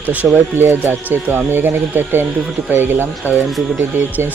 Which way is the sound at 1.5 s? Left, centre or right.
Right.